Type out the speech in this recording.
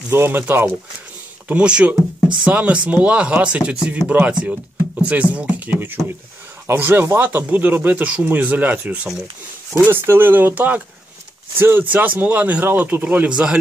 До металу. Тому що саме смола гасить оці вібрації, оцей звук, який ви чуєте. А вже вата буде робити шумоізоляцію саму. Коли стелили отак, ця смола не грала тут ролі взагалі.